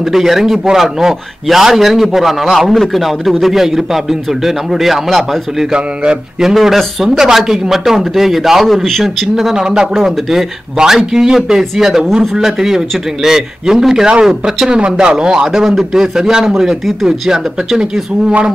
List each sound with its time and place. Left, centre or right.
0.0 s a man's voice: centre
9.3 s a man's voice: centre
15.4 s a man's voice: centre